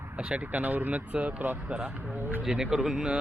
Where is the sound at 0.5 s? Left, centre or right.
Right.